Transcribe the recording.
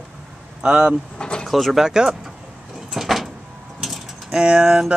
Close her back up. And